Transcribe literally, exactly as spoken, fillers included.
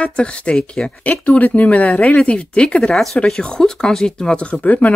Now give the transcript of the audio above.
Steekje. Ik doe dit nu met een relatief dikke draad, zodat je goed kan zien wat er gebeurt. Maar